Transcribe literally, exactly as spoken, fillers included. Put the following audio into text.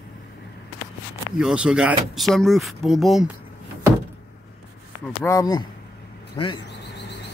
You also got sunroof, boom, boom. No problem. Right.